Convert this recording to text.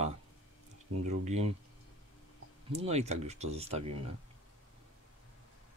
W tym drugim. No i tak już to zostawimy.